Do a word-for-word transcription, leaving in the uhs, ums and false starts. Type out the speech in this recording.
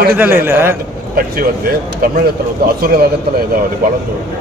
விடுதலையில கட்சி வந்து தமிழகத்தில் வந்து அசுர வேகத்தில் ஏதாவது வளர்ந்து.